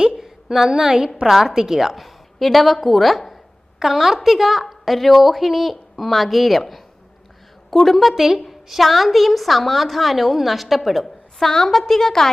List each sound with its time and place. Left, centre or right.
0.2 s a woman's voice: centre
1.3 s a woman's voice: centre
2.0 s speech: centre
3.8 s a woman's voice: centre
7.7 s a woman's voice: centre
11.0 s a sound: centre
11.5 s speech: centre